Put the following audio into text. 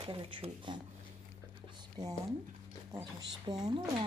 Get her treat then. Spin. Let her spin around.